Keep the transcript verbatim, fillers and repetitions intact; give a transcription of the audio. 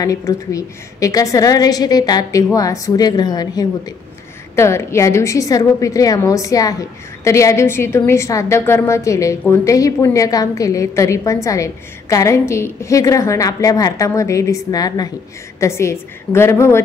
आणि पृथ्वी एका सरळ रेषेत येतात तेव्हा सूर्यग्रहण हे होते. तर या दिवशी सर्व पितृ अमावस्या आहे. तर या दिवशी तुम्ही श्राद्ध कर्म केले, कोणतेही पुण्यकाम केले तरी पण चालेल, कारण की हे ग्रहण आपल्या भारतामध्ये दिसणार नाही. तसेच गर्भवती.